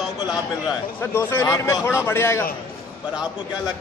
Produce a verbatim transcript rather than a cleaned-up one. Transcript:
को लाभ मिल रहा है। सर दो सौ यूनिट में थोड़ा बढ़ जाएगा। पर आपको क्या लगता?